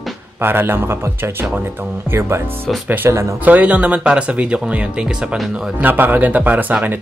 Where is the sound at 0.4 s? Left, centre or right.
Right.